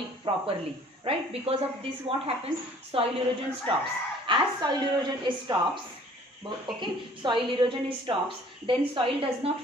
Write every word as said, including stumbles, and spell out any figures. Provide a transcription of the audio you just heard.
Properly, right? Because of this, what happens? Soil erosion stops. As soil erosion is stops, okay, soil erosion is stops, then soil does not.